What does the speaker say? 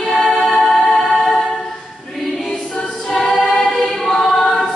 El, prin Iisus ce din morți.